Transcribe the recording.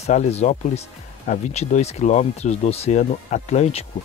Salesópolis, a 22 quilômetros do Oceano Atlântico.